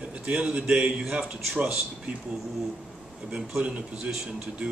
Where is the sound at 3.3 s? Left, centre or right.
Centre.